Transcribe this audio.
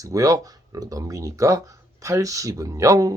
x고요. 넘기니까 80은 0.